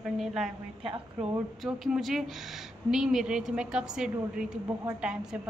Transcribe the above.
ने लाए हुए थे अखरोट, जो कि मुझे नहीं मिल रहे थे, मैं कब से ढूंढ रही थी, बहुत टाइम से।